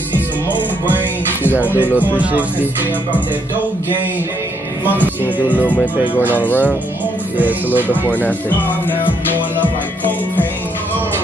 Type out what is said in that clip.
You gotta do a little 360. You do a little matte going all around. Yeah, it's a little before and after.